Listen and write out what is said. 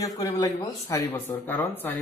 কৰিব লাগিব 4 বছৰ, কাৰণ 4।